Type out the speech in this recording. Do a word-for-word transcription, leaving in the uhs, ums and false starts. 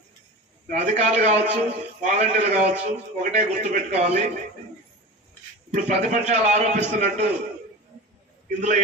అధికారులు కావచ్చు, వాలంటీర్లు కావచ్చు, ఒకటే గుర్తు పెట్టుకోవాలి. ఇప్పుడు ప్రతిపక్షాలు ఆరోపిస్తున్నట్టు ఇందులో.